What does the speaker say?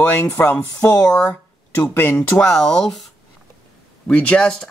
Going from 4 to pin 12, we just